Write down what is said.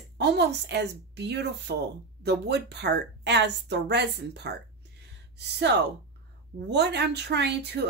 Almost as beautiful, the wood part, as the resin part. So what I'm trying to